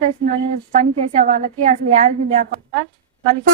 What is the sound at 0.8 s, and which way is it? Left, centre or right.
A woman's voice, right.